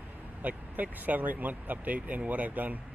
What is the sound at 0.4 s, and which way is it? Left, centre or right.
Speech, right.